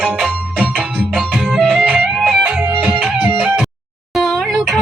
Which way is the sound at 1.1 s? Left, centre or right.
Centre.